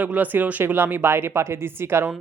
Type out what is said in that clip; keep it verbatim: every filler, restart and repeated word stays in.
ছিল সেগুলো আমি বাইরে পাঠিয়ে দিচ্ছি, কারণ।